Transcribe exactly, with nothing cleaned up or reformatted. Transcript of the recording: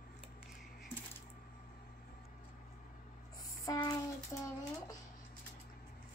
So I did it.